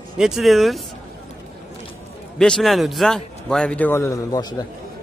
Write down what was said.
Necha dedingiz? 5 million dedingiz, a? Boya videoga oldim boshida.